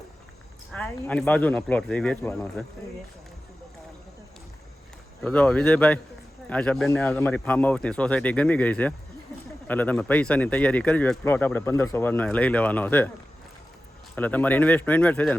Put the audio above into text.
આની બાજુનો પ્લોટ છે, એ વેચવાનો છે. તો જો વિજયભાઈ, આશાબેનને આ તમારી ફાર્મ હાઉસની સોસાયટી ગમી ગઈ છે, એટલે તમે પૈસાની તૈયારી કરજો. એક પ્લોટ આપણે 1500 વારનો લઈ લેવાનો છે, એટલે તમારે ઇન્વેસ્ટ થઈ જાય.